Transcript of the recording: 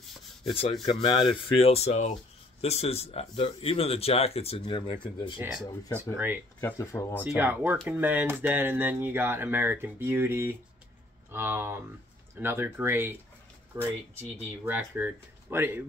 It's like a matted feel. So this is even the jacket's in near mint condition. Yeah, so we kept it for a long time. So you got Workingman's Dead, and then you got American Beauty, another great, great GD record. But